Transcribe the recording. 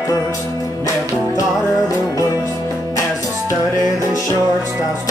First, never thought of the worst as I studied the shortstop's.